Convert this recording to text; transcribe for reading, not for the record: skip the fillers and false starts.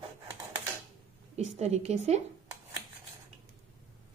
इस तरीके से।